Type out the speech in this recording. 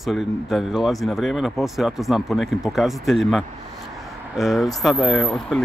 Ili da ne dolazi na vrijeme na posao, ja to znam po nekim pokazateljima. Sada je otprilike